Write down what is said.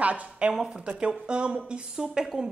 É uma fruta que eu amo e super combina.